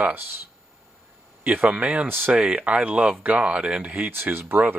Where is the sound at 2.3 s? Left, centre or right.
Centre.